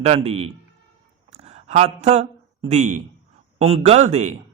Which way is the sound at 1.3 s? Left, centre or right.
Right.